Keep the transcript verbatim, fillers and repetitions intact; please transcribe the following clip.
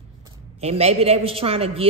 And maybe they was trying to give.